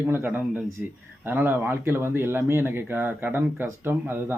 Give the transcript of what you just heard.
மேலே கடன் இருந்துச்சு. அதனால் வாழ்க்கையில் வந்து எல்லாமே எனக்கு கடன் கஷ்டம் அதுதான்.